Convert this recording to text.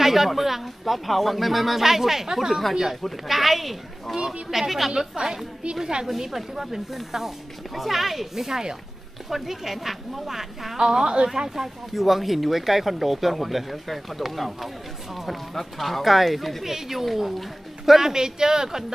ไกลดอนเมือง ลาดพร้าววัง ไม่ ใช่ใช่ พูดถึงหาดใหญ่พูดถึงหาดใหญ่ ไกล พี่ แต่พี่กลับรถไฟ พี่ผู้ชายคนนี้เปิดชื่อว่าเป็นเพื่อนต่อ ไม่ใช่ ไม่ใช่เหรอ คนที่แขนหักเมื่อวานเช้า อ๋อเออใช่ใช่ใช่ อยู่วังหินอยู่ใกล้ๆคอนโดเพื่อนผมเลย ใกล้คอนโดเก่าเขาลาดพร้าว ใกล้ ลูกพี่อยู่ เพื่อน หน้าเมเจอร์คอนโด